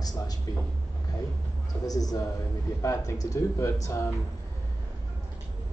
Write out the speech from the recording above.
Slash b. Okay, so this is maybe a bad thing to do, but.